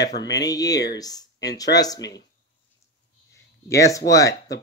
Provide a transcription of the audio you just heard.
For many years, and trust me, guess what? The